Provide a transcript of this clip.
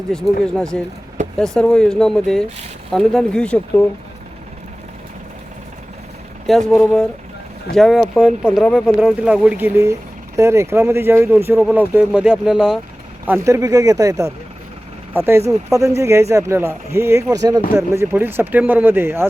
देशमुख योजना असेल, या सर्व योजनामध्ये अनुदान घेऊ शकतो. त्याचबरोबर ज्यावेळी आपण 15 बाय 15वरती लागवड केली तर एकरामध्ये ज्यावेळी 200 रोपं लावतो आहे, मध्ये आपल्याला आंतरपिकं घेता येतात. आता याचं उत्पादन जे घ्यायचं आहे आपल्याला, हे एक वर्षानंतर म्हणजे पुढील सप्टेंबरमध्ये आज.